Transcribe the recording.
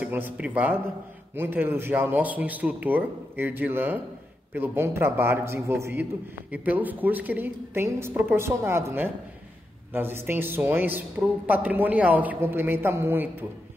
Segurança privada, muito a elogiar o nosso instrutor, Erdilan, pelo bom trabalho desenvolvido e pelos cursos que ele tem nos proporcionado, né? Nas extensões para o patrimonial, que complementa muito.